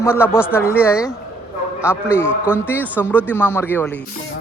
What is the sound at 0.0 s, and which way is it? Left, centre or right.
Speech, centre.